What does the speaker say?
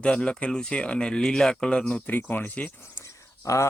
લખેલું છે અને લીલા કલરનું ત્રિકોણ છે. આ.